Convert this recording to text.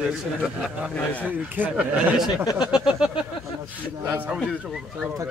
이렇게. 반갑습니다. 나 사무실에 조금.